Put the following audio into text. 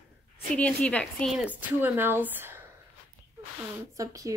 CDNT vaccine is 2 mLs sub-Q.